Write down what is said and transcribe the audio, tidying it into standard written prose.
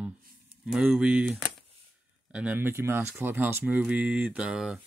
Movie, and then Mickey Mouse Clubhouse movie, the